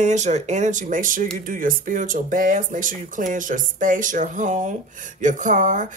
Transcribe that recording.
Cleanse your energy. Make sure you do your spiritual baths. Make sure you cleanse your space, your home, your car.